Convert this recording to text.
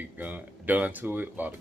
done to it. A lot of